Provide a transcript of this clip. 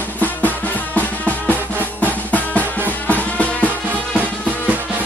(no speech)